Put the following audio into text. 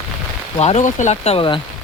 वारं कसं लागता बघा.